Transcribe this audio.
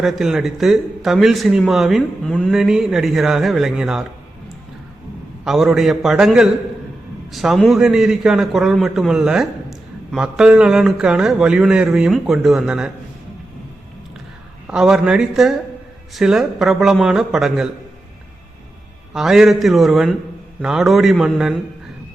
நடித்து தமிழ் சினிமாவின் முன்னணி நடிகராக விளங்கினார். அவருடைய படங்கள் சமூக நீதிக்கான குரல் மட்டுமல்ல, மக்கள் நலனுக்கான வலியுணர்வையும் கொண்டு வந்தன. அவர் நடித்த சில பிரபலமான படங்கள்: ஆயிரத்தில் ஒருவன், நாடோடி மன்னன்.